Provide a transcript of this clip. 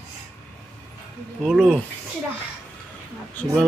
10. Sudah. 11.